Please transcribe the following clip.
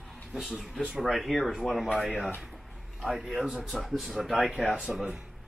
This one right here is one of my ideas. This is a die cast of a